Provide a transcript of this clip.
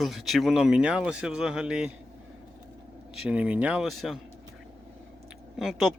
Чи воно мінялося взагалі, чи не мінялося. Ну, тобто.